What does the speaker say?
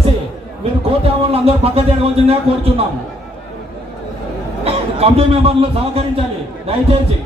మీరు కోట వాళ్ళు అందరూ పక్క జరగవలసిందిగా కోరుచున్నాము. కమిటీ మెంబర్లు సహకరించాలి దయచేసి.